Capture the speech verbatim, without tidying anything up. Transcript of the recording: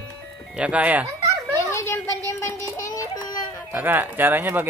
Ya kak ya. Bentar, belum. Ini simpan-simpan di sini semua. Kakak, caranya bagaimana?